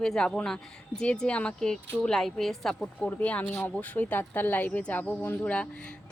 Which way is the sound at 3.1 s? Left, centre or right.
Left.